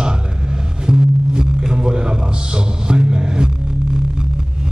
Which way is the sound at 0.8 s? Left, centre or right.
Right.